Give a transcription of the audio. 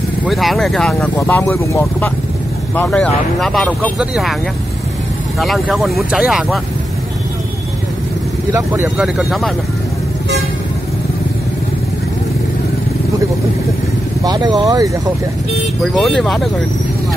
Cuối tháng này cái hàng của 30 mùng 1 các bạn. Mà hôm nay ở ngã ba Đồng Cốc rất ít hàng nhé. Khả năng khéo còn muốn cháy hàng quá. Đi lắm có điểm cân thì cân khá mạnh này. 14 bán được rồi, 14 thì bán được rồi.